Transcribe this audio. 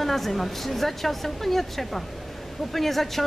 Na zem a začal se úplně třepat. Úplně začal.